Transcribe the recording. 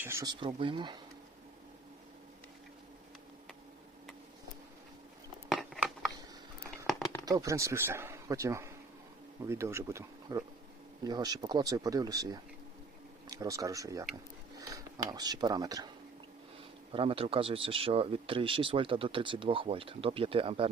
Ще щось спробуємо. То, в принципі, все. Потім у відео вже буду його ще поклацаю, подивлюся і розкажу, що і як він. А, ось ще параметри. Параметри вказуються, що від 3,6 вольта до 32 вольт, до 5 ампер.